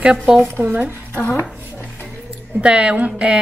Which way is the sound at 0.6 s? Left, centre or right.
Right.